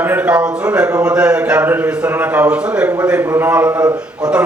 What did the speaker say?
Cabinet కావచ్చు, లేకపోతే cabinet విస్తరణ కావచ్చు, లేకపోతే ఇప్పుడు ఉన్న వాళ్ళందరూ కొత్త.